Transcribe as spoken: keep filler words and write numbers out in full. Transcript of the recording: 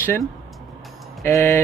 And